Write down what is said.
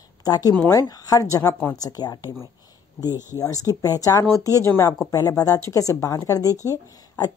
ताकि मोयन हर जगह पहुंच सके आटे में। देखिए, और इसकी पहचान होती है जो मैं आपको पहले बता चुकी, ऐसे बांध कर देखिए।